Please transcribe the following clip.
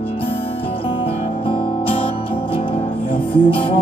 Yeah, I feel.